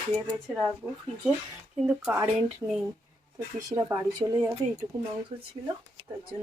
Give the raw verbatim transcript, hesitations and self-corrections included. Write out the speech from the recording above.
ধুয়ে বেছে রাখবো ফ্রিজে, কিন্তু কারেন্ট নেই। তো পিসিরা বাড়ি চলে যাবে, এইটুকু মাংস ছিল, তার জন্য।